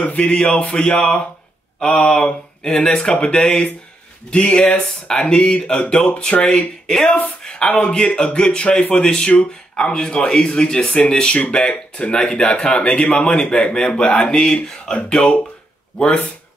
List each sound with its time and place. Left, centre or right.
0.0 s speech: left